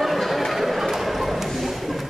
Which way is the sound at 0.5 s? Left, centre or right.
Centre.